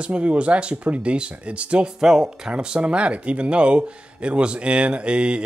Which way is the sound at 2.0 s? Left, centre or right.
Centre.